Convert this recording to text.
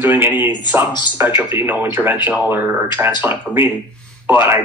Doing any subspecialty, no interventional or transplant for me, but I